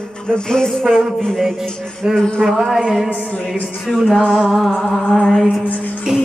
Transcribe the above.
The peaceful village, the quiet sleeps tonight.